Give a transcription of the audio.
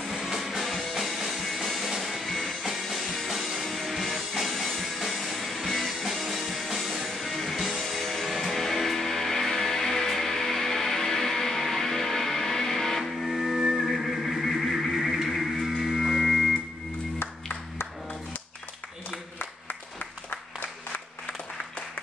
Thank you.